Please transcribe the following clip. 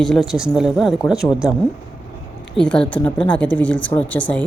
Whistle వచ్చేసిందో లేదో అది కూడా చూద్దాము. ఇది కలుపుతున్నప్పుడు నాకైతే విజిల్స్ కూడా వచ్చేసాయి.